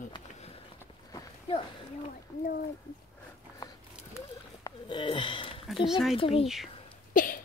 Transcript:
No, no, no. At the side page.